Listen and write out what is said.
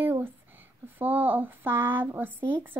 Or 4 or 5 or 6.